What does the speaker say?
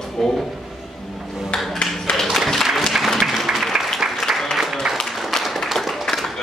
Пол.